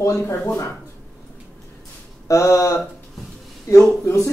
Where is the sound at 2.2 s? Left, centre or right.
Left.